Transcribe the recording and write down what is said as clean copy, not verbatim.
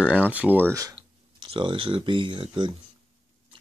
Ounce lures. So this will be a good.